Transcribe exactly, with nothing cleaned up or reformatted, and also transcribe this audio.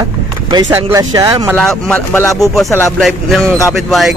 May sunglass siya, mala- mal- malabo po sa love life ng kapitbahay.